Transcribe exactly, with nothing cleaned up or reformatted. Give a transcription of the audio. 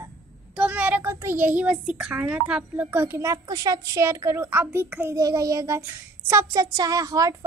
तो मेरे को तो यही बस दिखाना था आप लोग को कि मैं आपको शायद शेयर करूँ, आप भी खरीदेगा ये गन, सबसे अच्छा है हॉट।